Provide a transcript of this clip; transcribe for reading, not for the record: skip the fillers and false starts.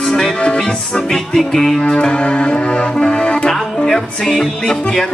Nicht wissen, wie die geht, dann erzähl ich gern.